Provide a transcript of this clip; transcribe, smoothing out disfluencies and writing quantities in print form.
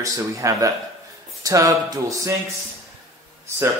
So we have that tub, dual sinks, separate.